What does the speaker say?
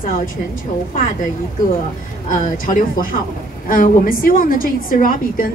造全球化的一个潮流符号。我们希望呢，这一次 Robbie 跟。